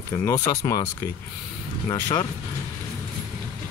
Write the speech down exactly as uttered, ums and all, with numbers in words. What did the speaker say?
Но со смазкой на шар.